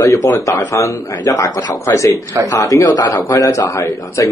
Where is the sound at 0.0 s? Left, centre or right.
Left.